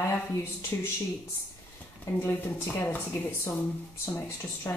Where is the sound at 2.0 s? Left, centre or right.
Left.